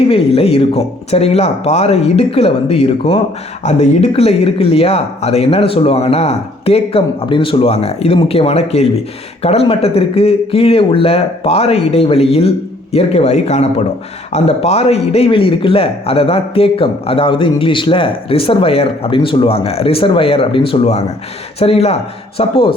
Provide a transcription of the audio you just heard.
இடைவெளியில் இருக்கும். சரிங்களா? பாறை இடுக்கில் வந்து இருக்கும். அந்த இடுக்கில் இருக்கு இல்லையா, அதை என்னன்னு சொல்லுவாங்கன்னா தேக்கம் அப்படின்னு சொல்லுவாங்க. இது முக்கியமான கேள்வி. கடல் மட்டத்திற்கு கீழே உள்ள பாறை இடைவெளியில் இயற்கை வாயு காணப்படும். அந்த பாறை இடைவெளி இருக்குல்ல, அதை தான் தேக்கம், அதாவது இங்கிலீஷில் ரிசர்வயர் அப்படின்னு சொல்லுவாங்க. ரிசர்வயர் அப்படின்னு சொல்லுவாங்க. சரிங்களா? சப்போஸ்